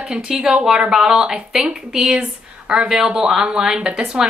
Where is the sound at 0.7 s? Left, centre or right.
Centre.